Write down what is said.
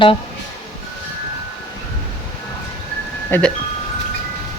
ഇത്.